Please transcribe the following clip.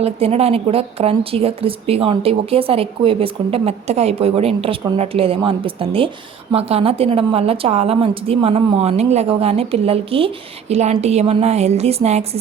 వాళ్ళకి తినడానికి కూడా క్రంచీగా క్రిస్పీగా ఉంటాయి. ఒకేసారి ఎక్కువ వేపేసుకుంటే మెత్తగా అయిపోయి కూడా ఇంట్రెస్ట్ ఉండట్లేదేమో అనిపిస్తుంది. మఖానా తినడం వల్ల చాలా మంచిది. మనం మార్నింగ్ లెగవగానే పిల్లలకి ఇలాంటి ఏమన్నా హెల్తీ స్నాక్స్.